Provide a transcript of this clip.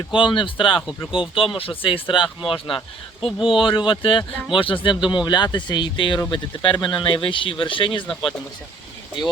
Прикол не в страху, прикол в тому, що цей страх можна поборювати, можна з ним домовлятися і йти і робити. Тепер ми на найвищій вершині знаходимося. І